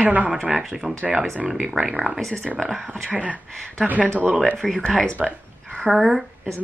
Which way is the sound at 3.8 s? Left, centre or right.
Right.